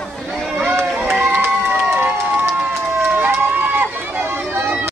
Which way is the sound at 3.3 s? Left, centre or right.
Right.